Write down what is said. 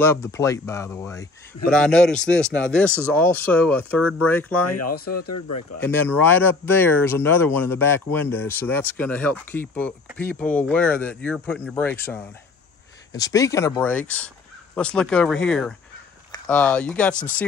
Love the plate, by the way. But I noticed this. Now, this is also a third brake light. It's also a third brake light. And then right up there is another one in the back window. So that's going to help keep people aware that you're putting your brakes on. And speaking of brakes, let's look over here. You got some